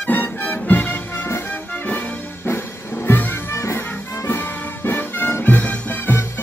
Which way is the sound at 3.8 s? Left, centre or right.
Left.